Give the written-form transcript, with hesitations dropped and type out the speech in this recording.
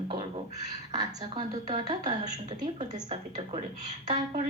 করব। আচ্ছা, খণ্ডতটা তয় হসন্ত দিয়ে প্রতিস্থাপিত করে তারপরে।